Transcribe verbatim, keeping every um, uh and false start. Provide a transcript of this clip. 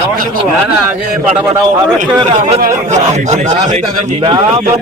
ഞാനാകെ പടപട. ലാഭം.